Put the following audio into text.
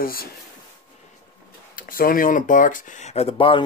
Sony on the box. At the bottom.